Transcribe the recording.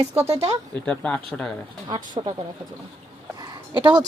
কত এটা? এটা আপনার 800 টাকা রাখা। 800 টাকা রাখা যাবে। এটা হচ্ছে।